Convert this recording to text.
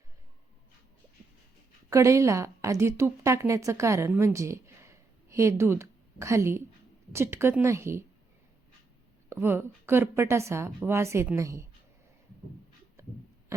कढईला आधी तूप टाकण्याचं कारण म्हणजे हे दूध खाली चिटकत नाही व करपट असा वास येत नाही.